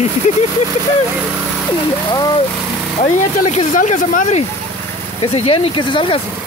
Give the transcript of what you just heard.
Ay, ahí échale que se salga esa madre. Que se llene y que se salga.